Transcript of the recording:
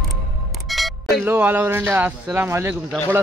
Hello all over India, अस्सलाम वालेकुम। ज़बरदस्त।